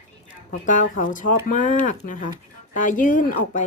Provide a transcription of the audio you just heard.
เพราะก้าวเขาชอบมากนะคะ ตายื่นออกไป